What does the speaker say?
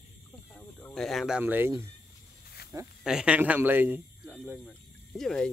ហើយអាងដាក់ម្លេងហើយអាងដាក់ម្លេង ដាក់ម្លេងមក យីមែន។